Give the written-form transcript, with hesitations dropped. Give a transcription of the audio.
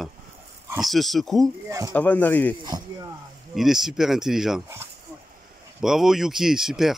Il se secoue avant d'arriver. Il est super intelligent. Bravo Yuki, super.